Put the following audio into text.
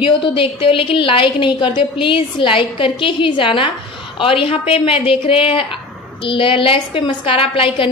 Video तो देखते हो लेकिन लाइक नहीं करते हो, प्लीज़ लाइक करके ही जाना। और यहाँ पे मैं देख रहे हैं लेस पे मस्कारा अप्लाई करने।